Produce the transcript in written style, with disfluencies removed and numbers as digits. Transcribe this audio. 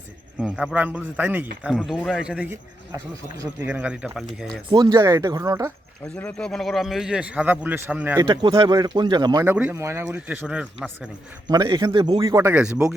তারপর আমি বলছি তাই নাকি? তারপর দৌড়া এসে দেখি আসলে সত্যি সত্যি এখানে গাড়িটা পাল্টি খেয়ে গেছে। কোন জায়গায় এটা ঘটনাটা? হয়েছিল তো মনে করো আমি ওই যে সাদা পুলের সামনে। এটা কোথায় বলে, এটা কোন জায়গা? ময়নাগুড়ি? ময়নাগুড়ি স্টেশনের মাঝখানে। মানে এখান থেকে বগি কটা গেছে? বগি।